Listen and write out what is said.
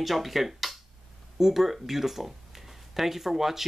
Job became uber beautiful. Thank you for watching.